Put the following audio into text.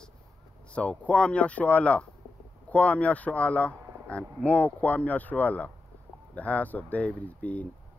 So Kwam Yasharahla, Kwam Yasharahla, and more Kwam Yasharahla. The house of David is being